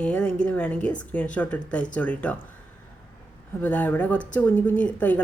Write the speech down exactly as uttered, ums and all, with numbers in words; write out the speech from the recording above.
ഏതെങ്കിലും വേണമെങ്കിൽ സ്ക്രീൻഷോട്ട് എടുത്ത് അയച്ചോളൂ കേട്ടോ. അപ്പോൾ ഇതാ ഇവിടെ കുറച്ച് കുഞ്ഞു കുഞ്ഞു തൈകൾ.